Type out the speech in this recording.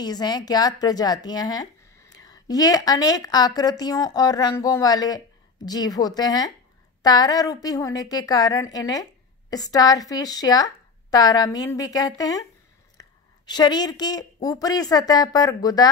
हैं, ज्ञात प्रजातियां हैं। ये अनेक आकृतियों और रंगों वाले जीव होते हैं। तारा रूपी होने के कारण इन्हें स्टारफिश या तारामीन भी कहते हैं। शरीर की ऊपरी सतह पर गुदा।